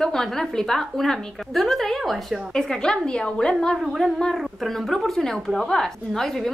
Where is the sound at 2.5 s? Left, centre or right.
Centre.